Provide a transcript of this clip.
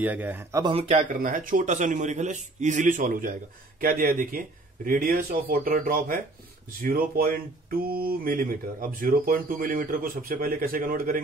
दिया गया है। अब हम क्या करना है, छोटा सा न्यूमेरिकल है, इजीली सॉल्व हो जाएगा। क्या दिया है देखिए, radius of water drop है 0.2 मिलीमीटर। अब 0.2 मिलीमीटर को सबसे पहले कैसे कन्वर्ट करेंगे?